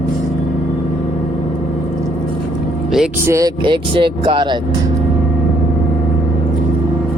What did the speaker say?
101 101 car आहेत.